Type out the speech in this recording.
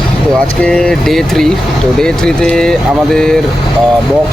তো আজকে ডে 3। তো ডে 3-তে আমাদের বক্স।